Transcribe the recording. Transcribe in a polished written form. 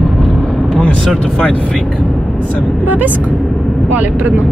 On je certified freak. Babesco. Lale, prdno.